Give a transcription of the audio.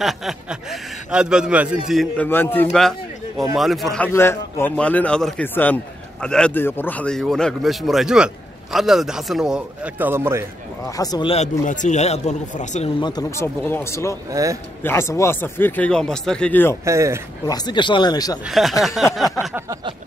Aad baad u mahadsantihiin dhammaantiinba. Waa maalin farxad leh, waa maalin aad arkaysaan cadceedda iyo qoraxda iyo wanaagga meesha maraya. Jamaal, maxaad leedahay? Xasanna waa agtaada maraya. Xasan wallahi aad buu mahadsan yahay, aad baan ugu faraxsan inuu maanta nagu soo booqdo Oslo. Dee Xasan waa safiirkayga, waa ambasadorkaygiyo. Wax si gashaan leenahay insha Allah.